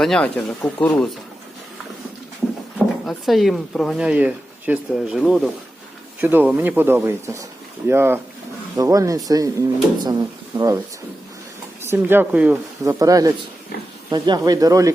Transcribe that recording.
Заняття вже кукуруза. А це їм проганяє чисте желудок. Чудово, мені подобається. Я довольний, це і мені це подобається. Всім дякую за перегляд. На днях вийде ролик.